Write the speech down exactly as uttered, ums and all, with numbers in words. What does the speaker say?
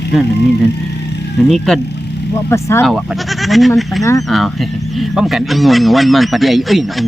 Na nani nan nanikad. Wa pa sad. Awa pa di. One month pa na. Ah, okay. Pam kan ingon nga one month pa di ay uy.